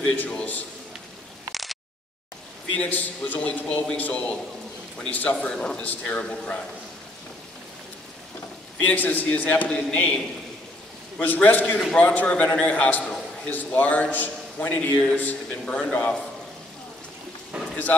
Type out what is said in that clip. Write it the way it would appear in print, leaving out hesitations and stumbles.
Individuals. Phoenix was only 12 weeks old when he suffered this terrible crime. Phoenix, as he is aptly named, was rescued and brought to our veterinary hospital. His large, pointed ears had been burned off. His